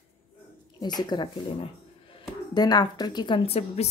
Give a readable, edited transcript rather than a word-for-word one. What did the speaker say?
ऐसे करा के लेना है। Then after की कंसेप्ट भी।